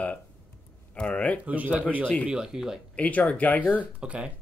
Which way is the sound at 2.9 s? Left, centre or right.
Left.